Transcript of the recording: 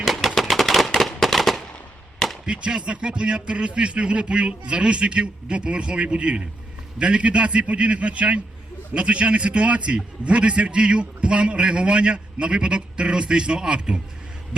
Під час захоплення терористичною групою заручників двоповерховій будівлі. Для ліквідації подібних надзвичайних ситуацій вводиться в дію план реагування на випадок терористичного акту.